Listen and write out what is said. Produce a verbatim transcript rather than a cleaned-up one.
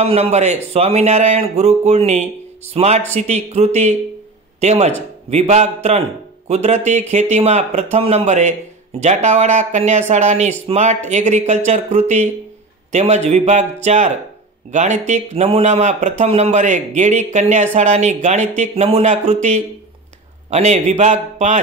નંબરે Swaminarayan ગુરુકુળની smart city કૃતિ તેમજ વિભાગ ત્રણ કુદરતી ખેતીમાં પ્રથમ નંબરે જાટાવાડા કન્યા શાળાની સ્માર્ટ એગ્રીકલ્ચર કૃતિ તેમજ વિભાગ ચાર ગાણિતિક નમૂનામાં પ્રથમ નંબરે ગેડી કન્યા શાળાની ગાણિતિક નમૂના કૃતિ અને વિભાગ પાંચ.